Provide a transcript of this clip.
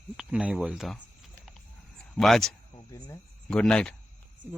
નહીં બોલતો. બાજ, ગુડ નાઇટ.